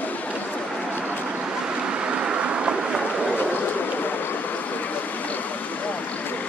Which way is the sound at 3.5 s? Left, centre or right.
Left.